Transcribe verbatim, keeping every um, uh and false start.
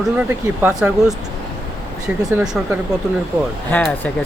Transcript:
ঘটনাটা কি পাঁচ আগস্ট শেখ হাসিনা সরকারের পতনের পর? হ্যাঁ, শেখ।